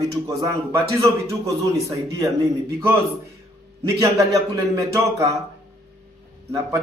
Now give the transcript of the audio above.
Vituko zangu, but hizo vituko zunisaidia mimi because nikiangalia kule nimetoka napata.